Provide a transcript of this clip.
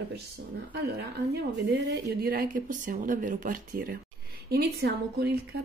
Persona. Allora andiamo a vedere, io direi che possiamo davvero partire. Iniziamo con il